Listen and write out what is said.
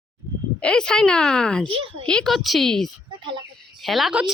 এই সাইনাজ, কি করছিস? খেলা করছিস?